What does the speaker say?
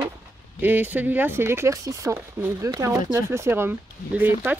Et celui-là, c'est l'éclaircissant. Donc 2,49 le sérum. Les patchs.